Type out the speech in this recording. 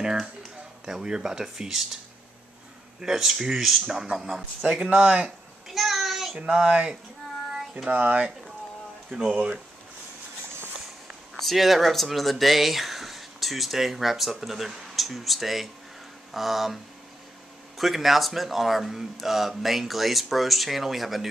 Dinner that we are about to feast. Let's feast. Nom nom nom. Say goodnight. Good night. Good night. Good night. Good night. Good night. So yeah, that wraps up another day. Tuesday wraps up another Tuesday. Quick announcement on our main Glaze Bros channel. We have a new